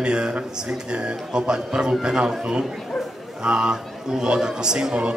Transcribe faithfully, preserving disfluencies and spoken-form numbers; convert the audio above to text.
Premiér zvykne kopať prvú penaltu na úvod ako symbol.